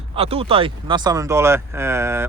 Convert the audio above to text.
A tutaj na samym dole.